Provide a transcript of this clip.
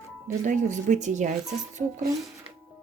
Додаю взбиті яйця з цукром.